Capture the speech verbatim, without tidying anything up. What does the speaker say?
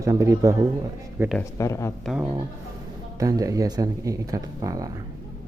Sampai di bahu sebagai daster atau tanda hiasan ikat kepala.